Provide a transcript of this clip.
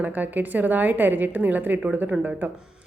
കണക്കാക്കിയിട്ട് ചെറുതായിട്ട് അരിഞ്ഞിട്ട് നീളത്തിൽ ഇട്ട് കൊടുത്തിട്ടുണ്ട് കേട്ടോ.